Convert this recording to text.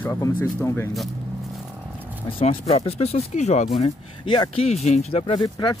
Ó, como vocês estão vendo, ó. Mas são as próprias pessoas que jogam, né? E aqui, gente, dá pra ver